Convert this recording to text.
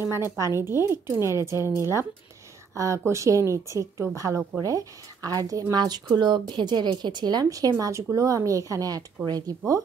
পরিমাণে পানি দিয়ে একটু নেড়ে চেড়ে নিলাম, কষিয়ে নিচ্ছি একটু ভালো করে। আর যে মাছগুলো ভেজে রেখেছিলাম সে মাছগুলো আমি এখানে অ্যাড করে দিব।